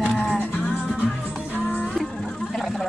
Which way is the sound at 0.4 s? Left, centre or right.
Left.